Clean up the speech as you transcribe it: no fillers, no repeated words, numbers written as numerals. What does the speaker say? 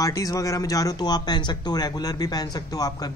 Parties वगैरह में जा रहे हो तो आप पहन सकते हो, रेगुलर भी पहन सकते हो, आप।